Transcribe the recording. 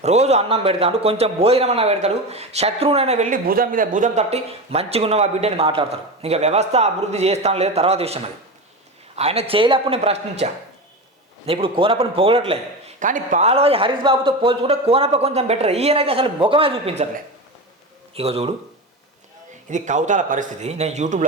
రోజు అన్నం పెడతాడు, కొంచెం భోజనం అన్నా పెడతాడు. శత్రువునైనా వెళ్ళి భుజం మీద భుజం తట్టి మంచిగున్నవా బిడ్డని మాట్లాడతాడు. ఇంకా వ్యవస్థ అభివృద్ధి చేస్తాను లేదా తర్వాత విషయం అది. ఆయన చేయలేప్పుడు నేను ప్రశ్నించా. నేను ఇప్పుడు కోనప్పని పొగడట్లే, కానీ పాల్వాయి హరీష్ బాబుతో పోల్చుకుంటే కోనప్ప కొంచెం బెటర్. ఈయనైతే అసలు ముఖమే చూపించట్లే. ఇగో చూడు, ఇది కౌతాల పరిస్థితి. నేను యూట్యూబ్లో.